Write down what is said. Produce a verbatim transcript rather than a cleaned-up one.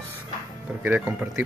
Pero quería compartir.